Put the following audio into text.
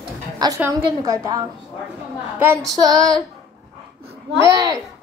Actually, I'm going to go down. Benson! What? Move!